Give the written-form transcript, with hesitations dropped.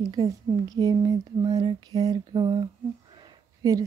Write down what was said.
कसम कि मैं तुम्हारा खैर ख्वाह हूँ। फिर।